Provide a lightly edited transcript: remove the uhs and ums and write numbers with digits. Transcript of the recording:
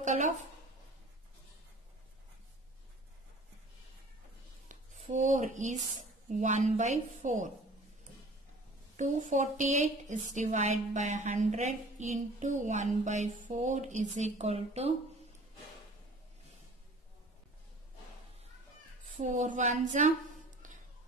Of 4 is 1 by 4. 248 is divided by 100 into 1 by 4 is equal to 4 ones are.